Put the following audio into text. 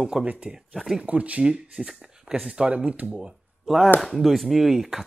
Cometer. Já clique em curtir, porque essa história é muito boa. Lá em 2014,